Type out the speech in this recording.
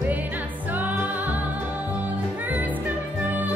When I saw the hearse come.